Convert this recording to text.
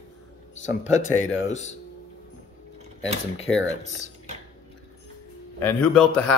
Some potatoes and some carrots. And who built the house?